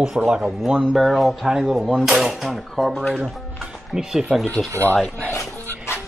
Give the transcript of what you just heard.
For like a one barrel, tiny little one barrel kind of carburetor. Let me see if I can get this light.